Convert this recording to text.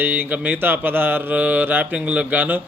ఇంకా మిగతా 16 రాఫ్టింగ్లకు గాను.